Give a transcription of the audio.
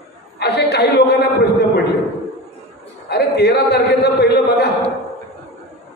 असे काही लोकांना प्रश्न पडले. अरे 13 तारखेचं पहिलं बघा.